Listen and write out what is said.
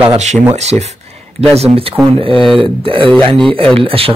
غير شيء مؤسف. لازم تكون يعني الأشغال.